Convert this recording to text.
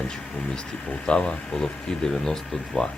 У місті Полтава, Половки, 92.